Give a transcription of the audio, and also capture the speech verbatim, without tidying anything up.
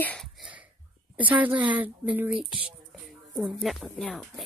The target has been reached. Well, now, now.